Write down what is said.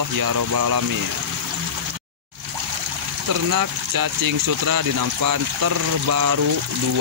Ya Robbal Alamin. Ternak cacing sutra di nampan terbaru.